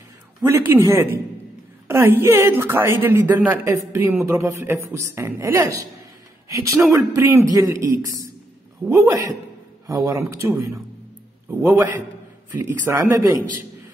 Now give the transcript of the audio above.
ولكن هادي راه هي هاد القاعدة اللي درنا ال f prime مضروبة في ال f اس n. علاش؟ حيت شنو هو ال prime ديال ال x؟ هو واحد، ها هو راه مكتوب هنا، هو واحد في ال x راه ما باينش.